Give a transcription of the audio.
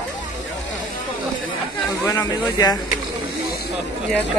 Pues bueno, amigos, ya.